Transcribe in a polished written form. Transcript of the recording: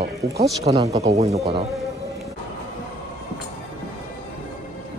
お菓子かなんかが多いのかな。